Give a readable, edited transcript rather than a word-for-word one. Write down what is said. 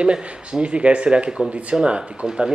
Significa essere anche condizionati, contaminati.